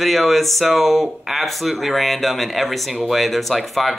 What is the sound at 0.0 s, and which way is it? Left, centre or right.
Speech, centre.